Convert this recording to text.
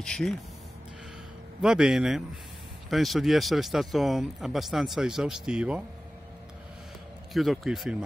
Va bene, penso di essere stato abbastanza esaustivo. Chiudo qui il filmato.